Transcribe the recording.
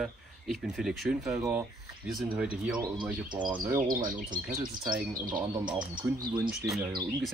Ich bin Felix Schönfelder. Wir sind heute hier, um euch ein paar Neuerungen an unserem Kessel zu zeigen, unter anderem auch einen Kundenwunsch, den wir hier umgesetzt